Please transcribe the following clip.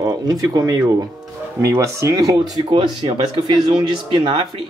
Ó, um ficou meio assim, o outro ficou assim, ó. Parece que eu fiz um de espinafre.